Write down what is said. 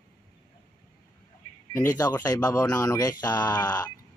Nandito ako sa ibabaw ng ano guys, sa